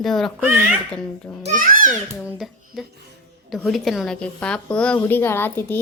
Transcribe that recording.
ರೊಕ್ಕ ಹೊಡಿತಾನೆ ನೋಡ್ರಿ. ಎಷ್ಟು ಹೊಡಿತಾನೆ, the the ಹೊಡಿತಾನೆ ನೋಡಕ್ಕೆ. ಪಾಪ ಹುಡುಗ ಅಳಾತೈತಿ.